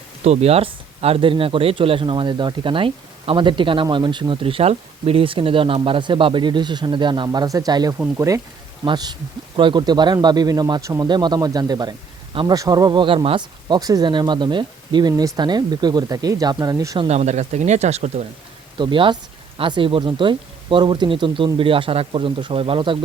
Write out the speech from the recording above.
তো ভিউয়ার্স, আর দেরি না করে চলে আসুন আমাদের দেওয়া ঠিকানায়। আমাদের ঠিকানা ময়মনসিংহ ত্রিশাল। ভিডিও স্ক্রিনে দেওয়া নাম্বার আছে বা ভিডিও ডিসক্রিপশনে দেওয়া নাম্বার আছে, চাইলে ফোন করে মাছ ক্রয় করতে পারেন বা বিভিন্ন মাছ সম্বন্ধে মতামত জানতে পারেন। আমরা সর্বপ্রকার মাছ অক্সিজেনের মাধ্যমে বিভিন্ন স্থানে বিক্রয় করে থাকি, যা আপনারা নিঃসন্দেহে আমাদের কাছ থেকে নিয়ে চাষ করতে পারেন। তো ভিউয়ার্স, আজ এই পর্যন্তই। পরবর্তী নতুন নতুন ভিডিও আসার আগ পর্যন্ত সবাই ভালো থাকবেন।